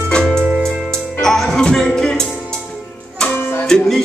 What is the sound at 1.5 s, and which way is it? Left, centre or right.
Music, centre.